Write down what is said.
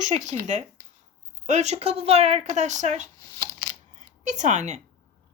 Bu şekilde ölçü kabı var arkadaşlar. Bir tane.